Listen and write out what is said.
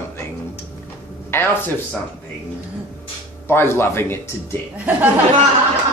Something out of something by loving it to death.